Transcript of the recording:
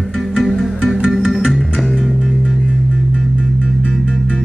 (no speech)